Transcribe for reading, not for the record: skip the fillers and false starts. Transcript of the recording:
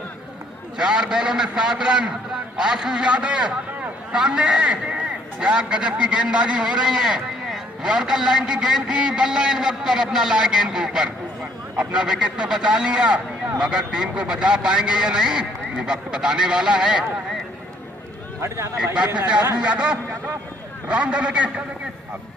4 बॉलों में 7 रन। आशु यादव सामने, क्या गजब की गेंदबाजी हो रही है। यॉर्कर लाइन की गेंद थी, बल्ला इन वक्त पर अपना लाए गेंद के ऊपर। अपना विकेट तो बचा लिया, मगर टीम को बचा पाएंगे या नहीं ये वक्त बताने वाला है। एक बार फिर से Ashu Yadav round the wicket.